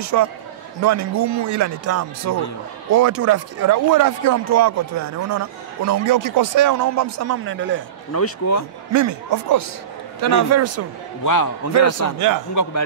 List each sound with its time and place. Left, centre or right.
0.0 s speech: right
8.1 s speech: left
8.9 s speech: right
11.2 s a man's voice: left
12.2 s speech: right